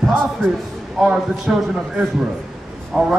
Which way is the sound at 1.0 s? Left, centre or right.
Centre.